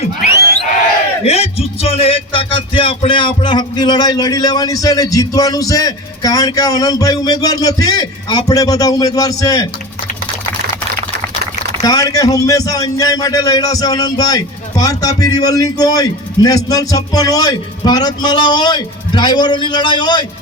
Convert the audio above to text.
એ જ જુસ્સો અને એ જ તાકાતથી આપણે આપણા હકની લડાઈ લડી લેવાની છે અને જીતવાનું છે, કારણ કે અનંતભાઈ ઉમેદવાર નથી, આપણે બધા ઉમેદવાર છે. કારણ કે હંમેશા અન્યાય માટે લડ્યા છે અનંતભાઈ. પાર તાપી રિવરલિંક હોય, નેશનલ 56 હોય, ભારતમાલા હોય, ડ્રાઈવરોની લડાઈ હોય.